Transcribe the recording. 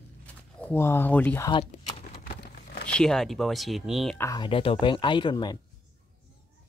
Wow, lihat. Ya, di bawah sini ada topeng Iron Man.